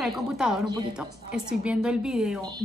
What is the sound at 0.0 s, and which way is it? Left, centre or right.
A woman's voice, centre.